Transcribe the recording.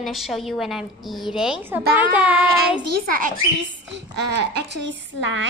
Gonna show you when I'm eating. So bye guys. And these are actually slime.